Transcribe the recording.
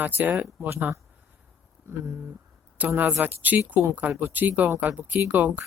Można to nazwać Qigong albo Qigong albo Qigong.